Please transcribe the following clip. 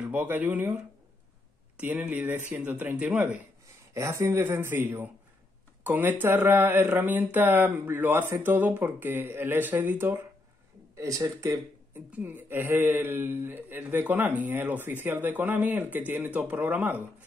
El Boca Junior tiene el ID 139. Es así de sencillo. Con esta herramienta lo hace todo porque el ExEditor es el que es el de Konami, el oficial de Konami, el que tiene todo programado.